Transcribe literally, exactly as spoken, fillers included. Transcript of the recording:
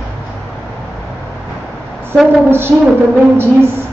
Santo Agostinho também diz.